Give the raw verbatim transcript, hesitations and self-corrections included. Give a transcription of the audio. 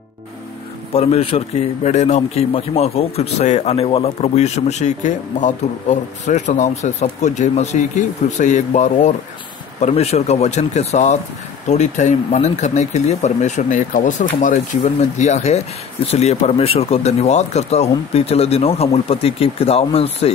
परमेश्वर की बड़े नाम की महिमा हो। फिर से आने वाला प्रभु यीशु मसीह के महातुर और श्रेष्ठ नाम से सबको जय मसीह की। फिर से एक बार और परमेश्वर का वचन के साथ थोड़ी टाइम मनन करने के लिए परमेश्वर ने एक अवसर हमारे जीवन में दिया है, इसलिए परमेश्वर को धन्यवाद करता हूँ। पिछले दिनों हम उत्पत्ति की किताब में से।